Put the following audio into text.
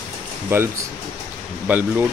Bulb load.